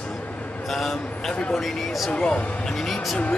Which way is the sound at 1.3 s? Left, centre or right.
Left.